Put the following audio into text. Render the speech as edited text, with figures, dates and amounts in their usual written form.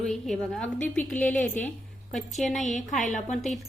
हे बघा, अगदी पिकलेले आहे ते, कच्चे नाही आहे. खायला पण ते.